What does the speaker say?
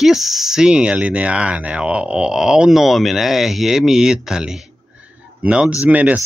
sim é linear, né? Ó o nome, né? RM Italy. Não desmerecendo.